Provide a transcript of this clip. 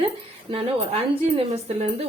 நான் ஒரு 5 நிமிஷத்துலேருந்து.